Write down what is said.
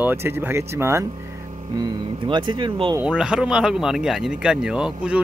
채집하겠지만 등화 채집은 뭐 오늘 하루만 하고 마는 게 아니니까요.